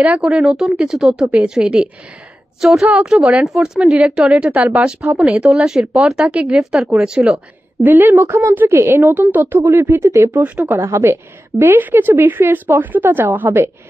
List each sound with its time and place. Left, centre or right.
0.0 s speech: right
0.3 s speech: centre
4.4 s speech: centre
4.7 s speech: centre
6.2 s speech: centre
6.6 s speech: centre
7.8 s a woman's voice: right
9.1 s a woman's voice: right
11.8 s a woman's voice: right